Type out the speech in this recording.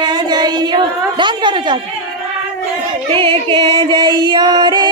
जइयो। डांस करो चाची। के जइयो रे।